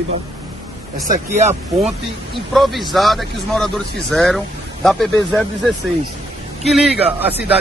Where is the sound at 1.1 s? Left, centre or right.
Right.